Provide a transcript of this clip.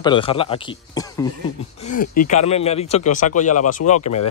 Pero dejarla aquí. Y Carmen me ha dicho que os saco ya la basura o que me deje.